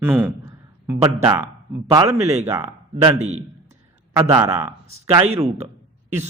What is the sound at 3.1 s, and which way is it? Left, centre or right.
A man's voice, right.